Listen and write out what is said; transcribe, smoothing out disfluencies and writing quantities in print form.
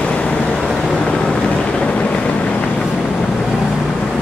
(no speech)